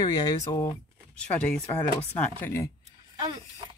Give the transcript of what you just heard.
Cheerios or Shreddies for her little snack, don't you?